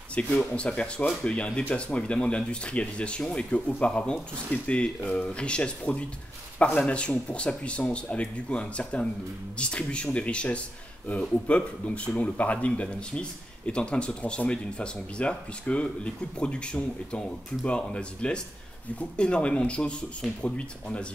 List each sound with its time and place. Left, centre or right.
0.1 s speech: left